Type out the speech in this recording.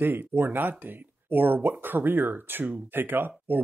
date or not date, or what career to take up, or